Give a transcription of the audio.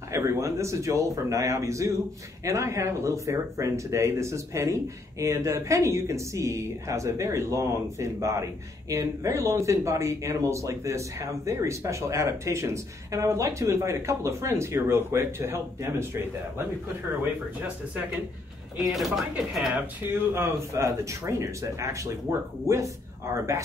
Hi everyone, this is Joel from Niabi Zoo, and I have a little ferret friend today. This is Penny, and Penny, you can see, has a very long, thin body. And very long, thin body animals like this have very special adaptations, and I would like to invite a couple of friends here real quick to help demonstrate that. Let me put her away for just a second. And if I could have two of the trainers that actually work with our ambassadors.